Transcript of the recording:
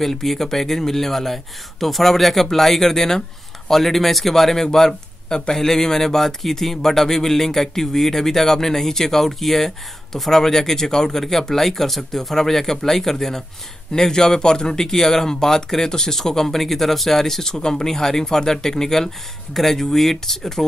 LPA का package मिलने वाला है। तो फटाफट जाके अप्लाई कर देना। ऑलरेडी मैं इसके बारे में एक बार पहले भी मैंने बात की थी, बट अभी भी लिंक एक्टिवेट अभी तक आपने नहीं चेकआउट किया है तो फटाफट जाके चेकआउट करके अप्लाई कर सकते हो। फटाफट जाके अप्लाई कर देना। Next job opportunity की अगर हम बात करें तो सिस्को कंपनी की तरफ से आ रही। Cisco company hiring for the technical graduate।